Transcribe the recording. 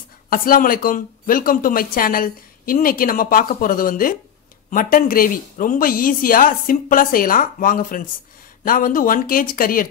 அஸ்ஸலாமு அலைக்கும், welcome to my channel. இன்னைக்கு நம்ம பார்க்க போகிறது வந்து மட்டன் கிரேவி. ரொம்ப ஈஸியாக சிம்பிளாக செய்யலாம். வாங்க ஃப்ரெண்ட்ஸ், நான் வந்து 1 kg கறி.